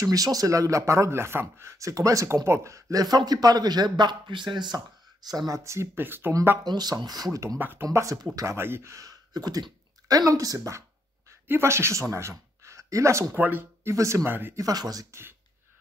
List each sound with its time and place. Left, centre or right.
0.0 s speech: right
2.2 s speech: right
5.6 s speech: right
5.9 s speech: right
6.6 s speech: right
7.5 s speech: right
8.0 s speech: right
8.5 s speech: right
8.9 s speech: right
11.4 s speech: right
13.3 s speech: right
13.8 s speech: right
14.5 s speech: right
15.0 s speech: right